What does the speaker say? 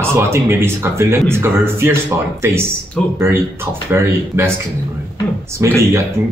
So I think maybe it's like a villain. It's like a very fierce body, face. Oh. Very tough, very masculine, right? So maybe I think.